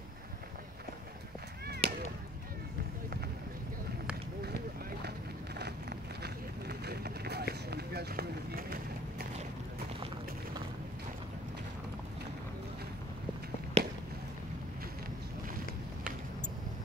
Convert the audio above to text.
All right, so you guys are good with Hammy?